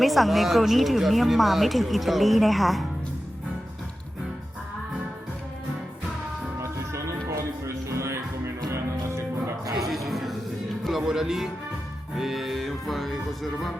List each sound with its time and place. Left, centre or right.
0.0 s speech: centre
6.6 s music: right
9.9 s music: centre